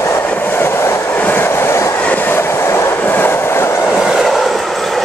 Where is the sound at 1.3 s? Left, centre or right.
Left.